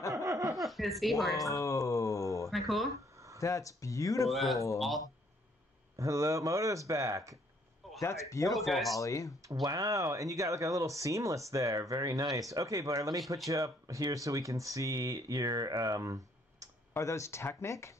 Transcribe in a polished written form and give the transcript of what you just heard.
The seahorse. Whoa. Isn't that cool? That's beautiful. Hello, Moto's back. That's beautiful, Hello, guys. Holly. Wow, and you got like a little seamless there. Very nice. Okay, Blair, let me put you up here so we can see your... Are those Technic?